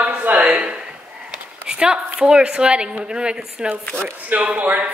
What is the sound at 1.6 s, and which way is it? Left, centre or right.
A woman's voice, centre.